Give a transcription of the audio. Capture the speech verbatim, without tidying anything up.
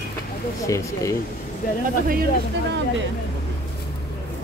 Ses değil. Hadi hayırlı işler abi.